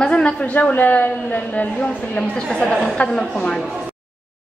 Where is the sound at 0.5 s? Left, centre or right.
Left.